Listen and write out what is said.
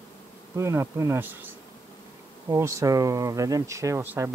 Până o să vedem ce o să aibă.